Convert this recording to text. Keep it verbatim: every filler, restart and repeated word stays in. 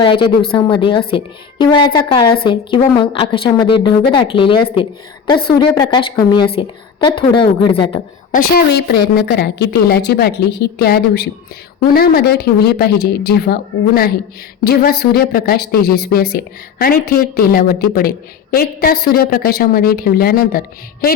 हिवाळ्याच्या दिवसामध्ये असेल, हिवाळ्याचा काळ असेल किंवा मग आकाशामध्ये ढग दाटलेले असतील तर सूर्यप्रकाश कमी असेल तर थोडं अवघड जातं. अशा वेळी प्रयत्न करा की तेलाची बाटली ही त्या दिवशी उन्हामध्ये ठेवली पाहिजे, जेव्हा ऊन आहे, जेव्हा सूर्यप्रकाश तेजस्वी असेल आणि थेट तेलावरती पडेल. एक तास सूर्यप्रकाशामध्ये ठेवल्यानंतर हे.